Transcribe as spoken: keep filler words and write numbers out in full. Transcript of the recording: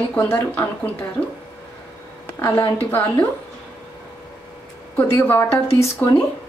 కొందరు అనుకుంటారు. అలాంటి వాళ్ళు కొద్దిగా వాటర్ తీసుకొని.